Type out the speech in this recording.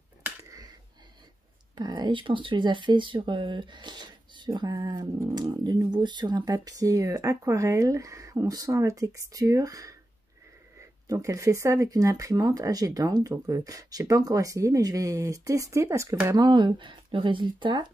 Pareil, je pense que tu les as fait de nouveau sur un papier aquarelle. On sent la texture. Donc elle fait ça avec une imprimante à jet d'encre. Donc j'ai pas encore essayé, mais je vais tester parce que vraiment le résultat.